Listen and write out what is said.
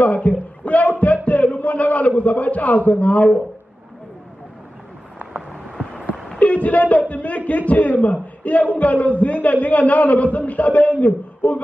Wakhe uyawudedela umonakalo ukuze abatshazwe ngawo. Ithi le ndoda imigijima iye kungalo zinde lingananga nabasemhlabeni.